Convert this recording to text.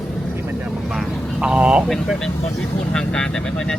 ที่มันจะบาง อ๋อ เป็นคนที่พูดทางการแต่ไม่ค่อยแน่